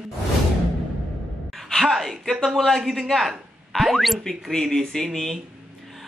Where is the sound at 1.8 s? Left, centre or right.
Centre.